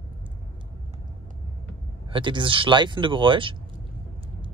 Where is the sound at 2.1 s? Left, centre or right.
Centre.